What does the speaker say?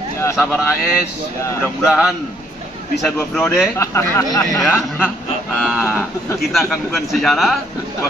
Sabar AS, mudah-mudahan bisa dua periode. Ya. Nah, kita akan bukan sejarah.